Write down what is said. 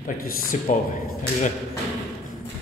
Taki zsypowy. Także.